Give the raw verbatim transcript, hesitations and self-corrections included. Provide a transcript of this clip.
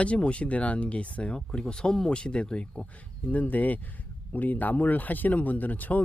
모시대라는 게 있어요. 그리고 섬모시대도 있고 있는데, 우리 나물 하시는 분들은 처음.